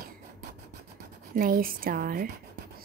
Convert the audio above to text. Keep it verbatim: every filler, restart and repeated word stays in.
Nice star.